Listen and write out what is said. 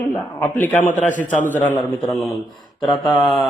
आपली कामं तर अशी चालूच राहणार मित्रांनो. म्हणून तर आता.